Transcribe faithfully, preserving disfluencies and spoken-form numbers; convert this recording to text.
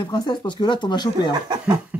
Princesse, parce que là, t'en as chopé, hein.